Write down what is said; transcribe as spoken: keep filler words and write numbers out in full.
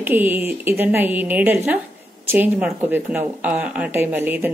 ಇದನ್ನ ಈ ನೀಡಲ್ನ ಚೇಂಜ್ ಮಾಡ್ಕೋಬೇಕು ನಾವು ಆ ಟೈಮಲ್ಲಿ. ಇದನ್ನ.